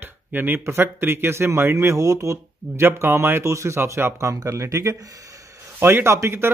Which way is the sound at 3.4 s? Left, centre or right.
Right.